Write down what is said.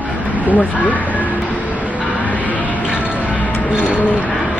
너무 맛있네.